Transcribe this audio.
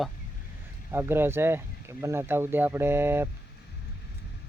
આગ્રહ છે કે બને ત્યાં સુધી આપણે.